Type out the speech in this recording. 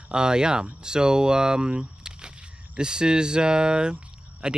Yeah, so this is a